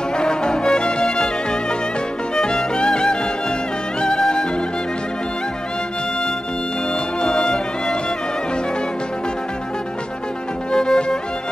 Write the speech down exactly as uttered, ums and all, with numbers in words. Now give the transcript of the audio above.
(no speech)